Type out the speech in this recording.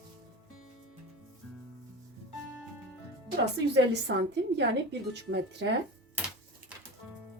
Burası 150 santim, yani 1,5 metre.